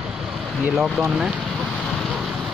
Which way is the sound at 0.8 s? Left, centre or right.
Centre.